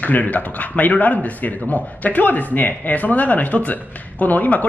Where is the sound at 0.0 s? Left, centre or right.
Left.